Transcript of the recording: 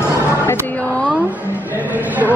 Ito yung